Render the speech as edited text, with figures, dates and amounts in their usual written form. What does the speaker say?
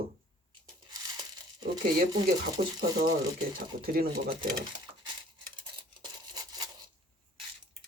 이렇게 예쁜 게 갖고 싶어서 이렇게 자꾸 드리는 것 같아요.